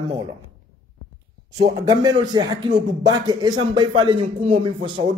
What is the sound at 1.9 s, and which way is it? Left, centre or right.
A man's voice, centre.